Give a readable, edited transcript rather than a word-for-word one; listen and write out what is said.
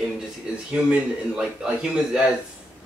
And just is human and like humans as.